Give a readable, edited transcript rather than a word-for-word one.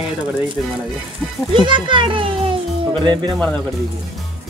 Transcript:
అయితే ఒకటి తెగుతుంది మనది. ఒకటి తెంపినా మనది ఒకటి దిగి.